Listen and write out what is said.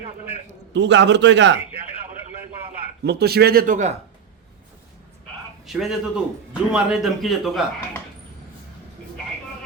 तू घाबरतोय का? मग तो शिव्या देतो का? शिव्या देतो तू? जीव मारण्याची धमकी देतो का?